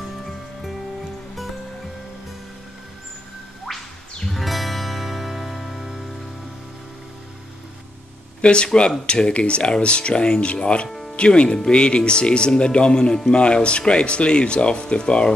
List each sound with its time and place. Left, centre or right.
4.3 s music: centre
8.4 s speech: left